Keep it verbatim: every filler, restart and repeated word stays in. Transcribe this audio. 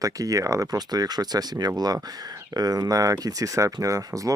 Так і є, але просто якщо ця сім'я була на кінці серпня зловлена,